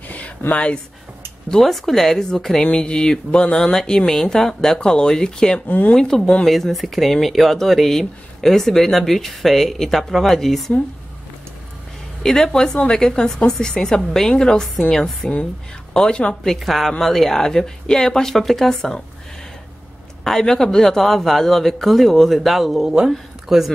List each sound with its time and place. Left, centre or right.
0.5 s speech: left
1.6 s a woman's voice: centre
5.7 s speech: left
5.9 s a woman's voice: centre
12.2 s a woman's voice: centre
16.5 s a woman's voice: centre
20.2 s speech: centre